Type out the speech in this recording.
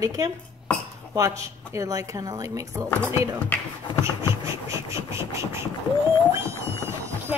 Ready, Cam? Watch. It like kind of like makes a little tornado.